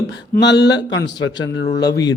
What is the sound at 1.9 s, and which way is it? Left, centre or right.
Speech, centre.